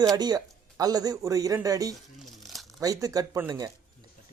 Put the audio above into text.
அடி அல்லது ஒரு 2 அடி வைத்து கட் பண்ணுங்க.